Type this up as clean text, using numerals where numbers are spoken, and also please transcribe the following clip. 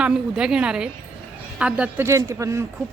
आम्ही उद्या घेणार आहे. आज दत्त जयंती पण खूप.